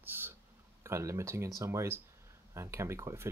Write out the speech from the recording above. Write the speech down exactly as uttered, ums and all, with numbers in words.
It's kind of limiting in some ways and can be quite fiddly.